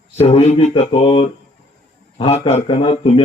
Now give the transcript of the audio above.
सहयोगी तत्वावर हा कारखाना तुम्ही.